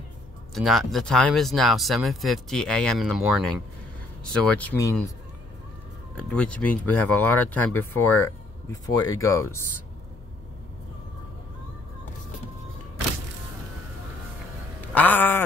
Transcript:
The time is now 7:50 a.m. in the morning, so which means we have a lot of time before it goes. Ah!